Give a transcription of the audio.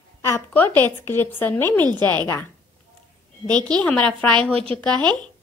आपको डिस्क्रिप्शन में मिल जाएगा। देखिए हमारा फ्राई हो चुका है।